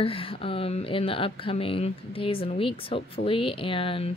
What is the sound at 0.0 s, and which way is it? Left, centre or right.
Music, left.